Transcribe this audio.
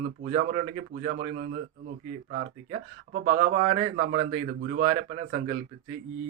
പൂജാമുറി ഉണ്ടെങ്കിൽ പൂജാമുറിയിൽ നിന്ന് നോക്കി പ്രാർത്ഥിക്കുക. അപ്പോൾ ഭഗവാനെ നമ്മൾ എന്ത് ചെയ്ത് ഗുരുവായൂരപ്പനെ സങ്കല്പിച്ച് ഈ